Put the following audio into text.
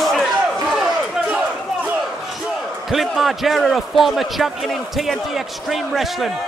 Clint Margera, a former champion in TNT Extreme Wrestling.